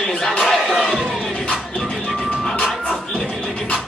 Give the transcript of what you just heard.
I like to lick it, lick it, lick it, lick it. I like to lick it, lick it.